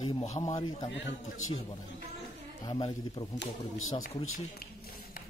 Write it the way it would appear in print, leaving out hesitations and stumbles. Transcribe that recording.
ଏହି ମହାମାରୀ ତାଙ୍କଠାରୁ କିଛି ହେବ ନାହିଁ। ଆମେମାନେ ଯଦି ପ୍ରଭୁଙ୍କ ଉପରେ ବିଶ୍ୱାସ କରୁଛେ।